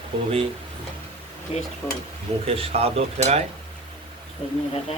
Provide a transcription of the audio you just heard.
খুবই টেস্টফুল, মুখে স্বাদও ফেরায়। সজনে ডাঁটা।